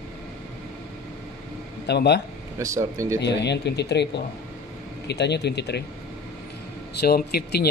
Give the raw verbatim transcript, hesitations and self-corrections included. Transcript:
Tama ba? Yes sir, twenty-three. Ayan, ayan, twenty-three po. Kita nyo, twenty-three. So, fifty niya.